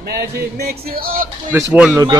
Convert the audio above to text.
Magic makes it ugly. This one logo.